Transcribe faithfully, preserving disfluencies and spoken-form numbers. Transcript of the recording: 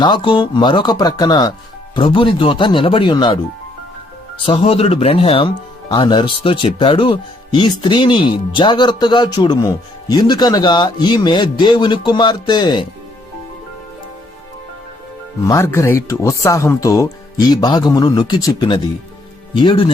నాకు మరొక ప్రక్కన ప్రభుని దూత నిలబడి ఉన్నాడు. సహోదరుడు బ్రెన్హామ్ ఆ నర్సుతో చెప్పాడు, ఈ స్త్రీని జాగ్రత్తగా చూడుము, ఎందుకనగా ఈమె దేవుని కుమార్తె. మార్గరైట్ ఉత్సాహంతో ఈ భాగమును నొక్కి చెప్పినది. ఏడు.